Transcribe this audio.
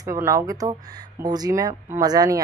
पे बनाओगे तो भूजी में मज़ा नहीं।